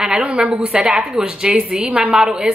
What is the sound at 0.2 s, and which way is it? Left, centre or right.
Speech, right.